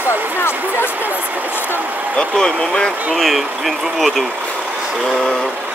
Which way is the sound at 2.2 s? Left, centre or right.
Centre.